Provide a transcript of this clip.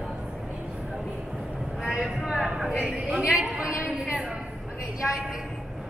Nej, jag tror, okej, om jag inte fel, okej, jag.